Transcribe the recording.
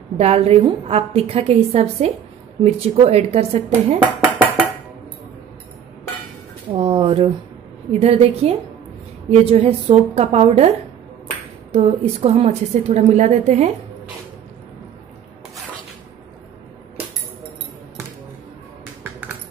डाल रही हूँ। आप तीखा के हिसाब से मिर्ची को ऐड कर सकते हैं। और इधर देखिए ये जो है सौंफ का पाउडर, तो इसको हम अच्छे से थोड़ा मिला देते हैं।